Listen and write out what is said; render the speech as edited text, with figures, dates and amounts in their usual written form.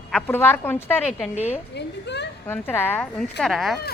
అప్పుడు వరకు ఉంచుతారేటండి? ఉంచరా? ఉంచుతారా?